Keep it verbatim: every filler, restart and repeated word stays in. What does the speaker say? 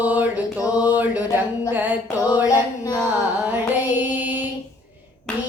ತೋಳು ತೋಳು ರಂಗ ತೋಳನ್ನಾಡೈ.